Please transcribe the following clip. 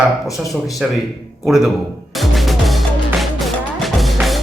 প্রশাসক হিসাবে করে দেব।